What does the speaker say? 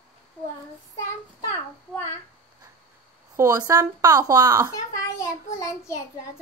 火山爆发。火山爆发哦。消防也不能解决。